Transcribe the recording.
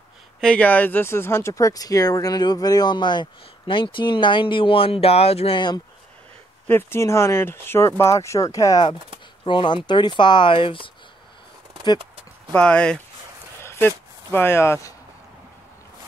Hey guys, this is Hunter Pricks here. We're going to do a video on my 1991 Dodge Ram 1500 short box, short cab, rolling on 35s, by.